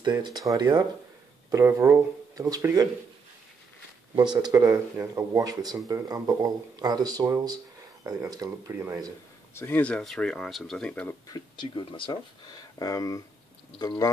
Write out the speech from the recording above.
There to tidy up, but overall that looks pretty good. Once that's got a wash with some burnt umber oil, artist oils, I think that's going to look pretty amazing. So here's our three items. I think they look pretty good myself. The